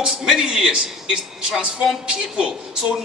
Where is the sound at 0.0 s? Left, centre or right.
Centre.